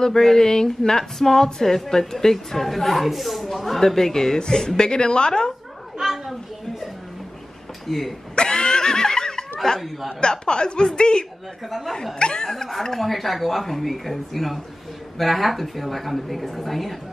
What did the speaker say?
Celebrating not small Tiff, but big Tiff. The biggest. The biggest. Bigger than Latto? Yeah. I love you, Latto. That pause was deep. Because I love her. I don't want her to try to go off on me because, you know, but I have to feel like I'm the biggest because I am.